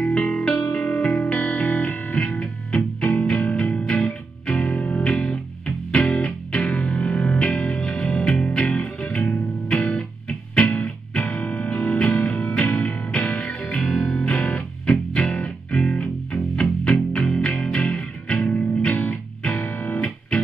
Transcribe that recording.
(no speech)